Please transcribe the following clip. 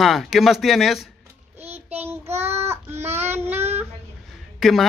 ¿Qué más tienes? Y tengo mano. ¿Qué más?